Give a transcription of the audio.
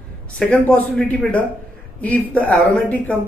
Second possibility, beta, if the aromatic